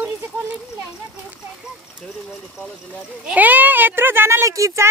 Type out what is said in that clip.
ए यत्रोजनाले।